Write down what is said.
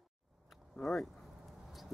All right.